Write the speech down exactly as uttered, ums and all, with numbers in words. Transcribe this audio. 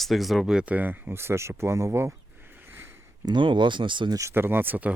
Встиг зробити все, що планував. Ну, власне, сьогодні чотирнадцяте.